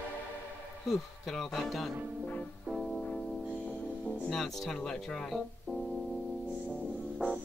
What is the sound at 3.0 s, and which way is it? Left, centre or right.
Music, centre.